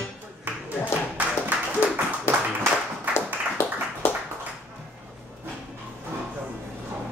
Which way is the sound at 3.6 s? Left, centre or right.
Left.